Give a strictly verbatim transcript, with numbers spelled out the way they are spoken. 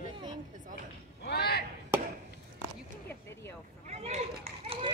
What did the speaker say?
Thing, 'cause all the You can get video from here though.